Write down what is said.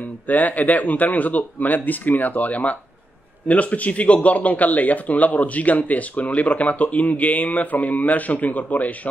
Ed è un termine usato in maniera discriminatoria, ma nello specifico Gordon Calleja ha fatto un lavoro gigantesco in un libro chiamato In Game From Immersion to Incorporation.